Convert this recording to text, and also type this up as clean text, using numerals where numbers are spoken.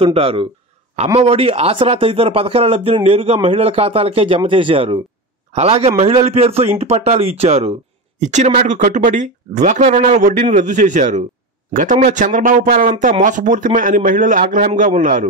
ఉంటారు. అమ్మఒడి, ఆసరా తదితర పథకాల లబ్ధిని నేరుగా మహిళల ఖాతాలకే జమ చేశారు. అలాగే మహిళల పేరుతో ఇంటి పట్టాలు ఇచ్చారు. ఇచ్చిన మాటకు కట్టుబడి డ్వాక్రా రుణాల వడ్డీని రద్దు చేశారు. గతంలో చంద్రబాబు పాలనంతా మోసపూరితమే అని మహిళలు ఆగ్రహంగా ఉన్నారు.